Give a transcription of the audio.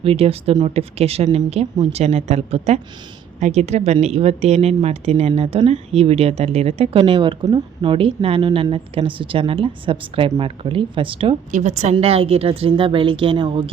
ವೀಡಿಯೋಸ್ದು notification ನಿಮಗೆ ಮುಂಚೆನೇ ತಲುಪುತ್ತೆ. ಹಾಗಿದ್ರೆ ಬನ್ನಿ, ಇವತ್ತು ಏನೇನು ಮಾಡ್ತೀನಿ ಅನ್ನೋದನ್ನು ಈ ವಿಡಿಯೋದಲ್ಲಿರುತ್ತೆ. ಕೊನೆವರೆಗೂ ನೋಡಿ. ನಾನು ನನ್ನ ಕನಸು ಚಾನಲ್ನ ಸಬ್ಸ್ಕ್ರೈಬ್ ಮಾಡ್ಕೊಳ್ಳಿ ಫಸ್ಟು. ಇವತ್ತು ಸಂಡೇ ಆಗಿರೋದ್ರಿಂದ ಬೆಳಿಗ್ಗೆನೇ ಹೋಗಿ.